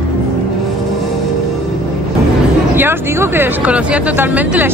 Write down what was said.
Ya os digo que desconocía totalmente la